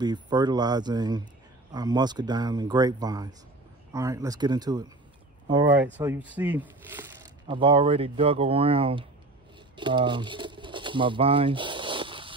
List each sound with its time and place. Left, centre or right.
0.0 s speech: centre
5.9 s speech: centre